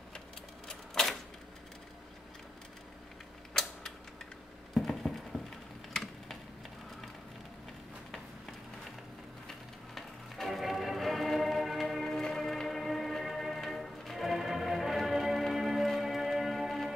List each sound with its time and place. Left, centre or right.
0.7 s typewriter: centre
4.7 s a sound: centre
9.9 s music: centre